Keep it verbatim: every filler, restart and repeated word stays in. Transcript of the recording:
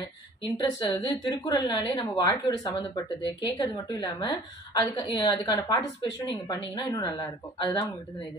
Interest, அதாவது திருக்குறள்னாலே நம்ம வாழ்க்கையோட சம்மந்தப்பட்டது. கேட்கறது மட்டும் இல்லாமல் அதுக்கு அதுக்கான பார்ட்டிசிபேஷன் நீங்கள் பண்ணீங்கன்னா இன்னும் நல்லாயிருக்கும். அதுதான் உங்கள்கிட்ட நான்.